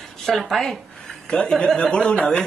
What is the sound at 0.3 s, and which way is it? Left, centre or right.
Speech, centre.